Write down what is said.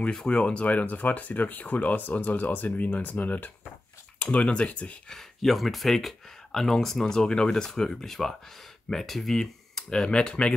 Wie früher und so weiter und so fort. Sieht wirklich cool aus und soll so aussehen wie 1969. Hier auch mit Fake-Annoncen und so, genau wie das früher üblich war. Mad TV, Mad Magazine.